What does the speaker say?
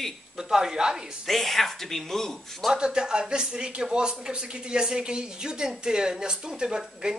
Bet, pavyzdžiui, avys, they have to be moved. Matote, avis reikia vos, nu, kaip sakyti, jas reikia judinti, nestumti, bet.